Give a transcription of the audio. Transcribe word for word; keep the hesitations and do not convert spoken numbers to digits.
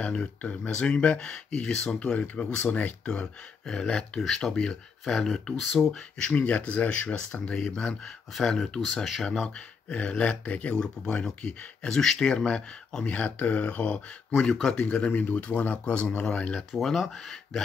Felnőtt mezőnybe, így viszont tulajdonképpen huszonegytől lett ő stabil felnőtt úszó, és mindjárt az első esztendejében a felnőtt úszásának lett egy Európa-bajnoki ezüstérme, ami hát ha mondjuk Katinka nem indult volna, akkor azonnal arany lett volna, de